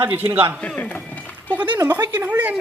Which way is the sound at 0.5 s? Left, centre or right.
Centre.